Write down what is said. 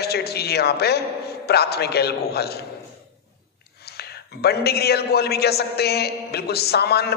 चीज यहाँ पे प्राथमिक alcohol, 1 degree alcohol भी कह सकते हैं, बिल्कुल सामान्य।